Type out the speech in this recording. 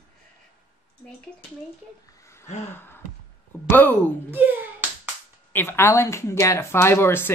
Make it, make it. Boom! Yeah! If Alan can get a 5 or a 6,